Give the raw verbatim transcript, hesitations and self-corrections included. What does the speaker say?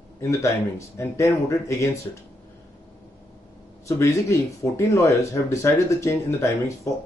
in the timings and ten voted against it. So basically, fourteen lawyers have decided the change in the timings for.